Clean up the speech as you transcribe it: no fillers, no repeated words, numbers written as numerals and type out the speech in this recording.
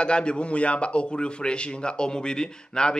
Agambye bumuyamba okurefreshinga omubiri.